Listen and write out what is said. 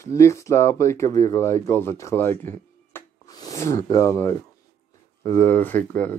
Licht slapen, ik heb weer gelijk, altijd gelijk. Ja, nee. Dat is gek werk.